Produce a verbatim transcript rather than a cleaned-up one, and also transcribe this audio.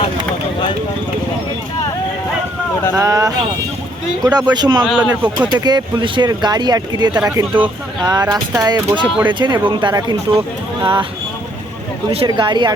আহ, কোটা বৈষম্য আন্দোলনের পক্ষ থেকে পুলিশের গাড়ি আটকে দিয়ে তারা কিন্তু আহ, রাস্তায় বসে পড়েছেন এবং তারা কিন্তু আহ, পুলিশের গাড়ি।